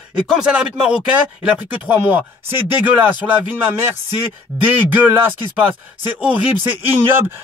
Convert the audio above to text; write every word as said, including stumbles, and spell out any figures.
Et comme c'est un arbitre marocain, il a pris que trois mois. C'est dégueulasse. Sur la vie de ma mère, c'est dégueulasse ce qui se passe. C'est horrible, c'est ignoble.